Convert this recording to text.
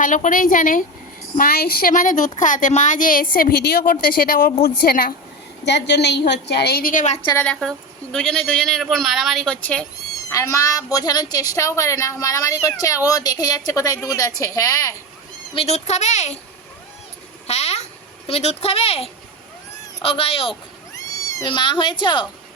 ভালো করেই জানে মা এসছে মানে দুধ খাওয়াতে, মা যে এসছে ভিডিও করতে সেটা ও বুঝছে না, যার জন্য এই হচ্ছে। আর এইদিকে বাচ্চারা দেখো দুজনে দুজনের ওপর মারামারি করছে, আর মা বোঝানোর চেষ্টাও করে না, মারামারি করছে, ও দেখে যাচ্ছে কোথায় দুধ আছে। হ্যাঁ তুমি দুধ খাবে? হ্যাঁ তুমি দুধ খাবে? ও গায়ক, তুমি মা হয়েছ?